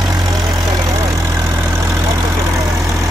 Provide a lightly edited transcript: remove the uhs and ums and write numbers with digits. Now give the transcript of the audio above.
चल गया भाई, अब तो चल गया भाई।